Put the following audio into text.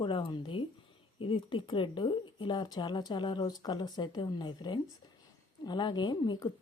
కూడా ఉంది. ఇది థిక్ రెడ్. ఇలా చాలా చాలా రోజ్ కలర్స్ అయితే ఉన్నాయి ఫ్రెండ్స్. అలాగే మీకు.